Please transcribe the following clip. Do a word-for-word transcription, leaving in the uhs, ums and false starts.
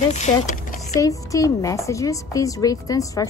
Safety messages. Please read the instructions.